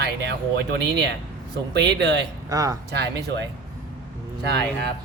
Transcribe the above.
เนี่ยโหยตัวนี้เนี่ยสูงปี๊ดเลย ใช่ไม่สวย ใช่ครับ